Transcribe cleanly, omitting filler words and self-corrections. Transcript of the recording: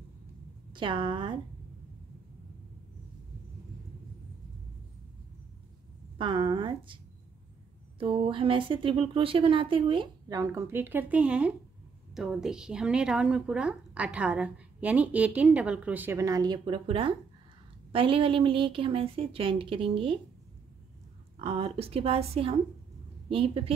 4, 5। तो हम ऐसे त्रिबल क्रोशिया बनाते हुए राउंड कंप्लीट करते हैं। तो देखिए हमने राउंड में पूरा 18 यानी 18 डबल क्रोशिया बना लिया पूरा पूरा। पहले वाले में लिए कि हम ऐसे ज्वाइंट करेंगे और उसके बाद से हम यहीं पे फिर।